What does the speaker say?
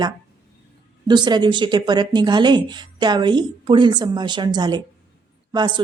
दुसऱ्या दिवशी ते परत निघाले, त्यावेळी पुढील संभाषण झाले.